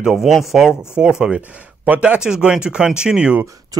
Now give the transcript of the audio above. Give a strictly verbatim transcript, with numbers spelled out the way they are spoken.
Of one four, fourth of it. But that is going to continue to.